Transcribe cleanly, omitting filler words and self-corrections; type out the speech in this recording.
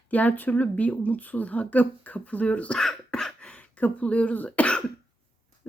Diğer türlü bir umutsuzluğa kapılıyoruz. Kapılıyoruz.